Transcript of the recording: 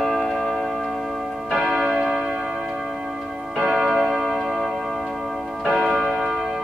(no speech)